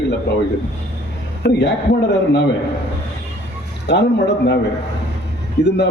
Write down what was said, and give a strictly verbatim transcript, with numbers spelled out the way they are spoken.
ಇಲ್ಲ ಪ್ರಾವಿಷನ್. ಅರೆ, ಯಾಕೆ ಮಾಡೋರು ಯಾರು? ನಾವೇ. ಕಾನೂನು ಮಾಡೋದು ನಾವೇ. ಇದನ್ನ.